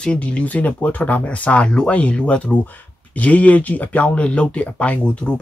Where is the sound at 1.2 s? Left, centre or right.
Left.